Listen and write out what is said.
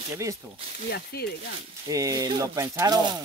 Que he visto. Y así de grande. Lo pensaron.